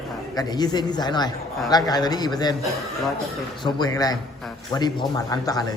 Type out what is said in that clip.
ก็เดี๋ยวยืดเส้นยืดสายหน่อย ครับ ร่างกายตอนนี้กี่เปอร์เซ็นต์ 100% สมบูรณ์แข็งแรง ครับ วันนี้พร้อมมาล้างตาเลย